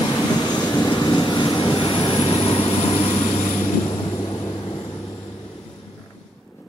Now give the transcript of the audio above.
(no speech)